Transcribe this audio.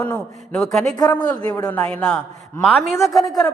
అవును, నువ్వు కనికరము గల దేవుడు నాయన, మా మీద కనికర.